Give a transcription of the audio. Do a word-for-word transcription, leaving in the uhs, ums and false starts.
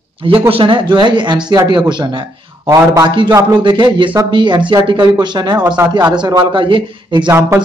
ये क्वेश्चन है जो है ये N C E R T का क्वेश्चन है, और बाकी जो आप लोग देखें ये सब भी N C E R T का भी क्वेश्चन है, और साथ ही आर एस अग्रवाल का ये एग्जाम्पल।